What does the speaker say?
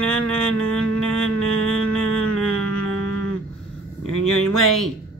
Way.